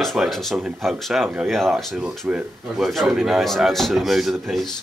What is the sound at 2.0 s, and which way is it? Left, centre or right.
Speech, centre.